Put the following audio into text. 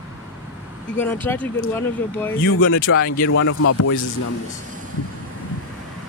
You're gonna try to get one of your boys. You gonna try and get one of my boys' numbers.